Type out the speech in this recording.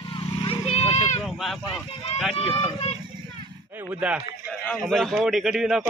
ગાડીઓ એ ઉદા અમારી પવડી કઢવી નાખો.